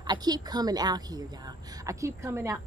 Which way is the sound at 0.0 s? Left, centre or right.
Centre.